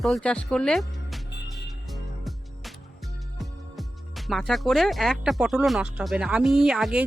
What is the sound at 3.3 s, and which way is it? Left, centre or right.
Speech, centre.